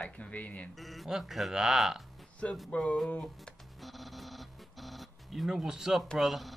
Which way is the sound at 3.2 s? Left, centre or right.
Centre.